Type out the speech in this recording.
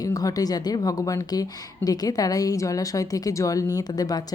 ঘটে যাদের ভগবানকে ডেকে, তারা এই জলাশয় থেকে জল নিয়ে তাদের বাচ্চা।